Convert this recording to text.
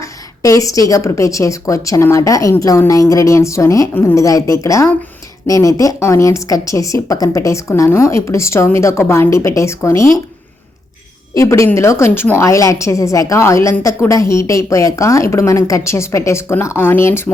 టేస్టీగా ప్రిపేర్ చేసుకోవచ్చు అనమాట ఇంట్లో ఉన్న ఇంగ్రీడియంట్స్తోనే. ముందుగా అయితే ఇక్కడ నేనైతే ఆనియన్స్ కట్ చేసి పక్కన పెట్టేసుకున్నాను. ఇప్పుడు స్టవ్ మీద ఒక బాండీ పెట్టేసుకొని ఇప్పుడు ఇందులో కొంచెం ఆయిల్ యాడ్ చేసేసాక, ఆయిల్ అంతా కూడా హీట్ అయిపోయాక ఇప్పుడు మనం కట్ చేసి పెట్టేసుకున్న ఆనియన్స్.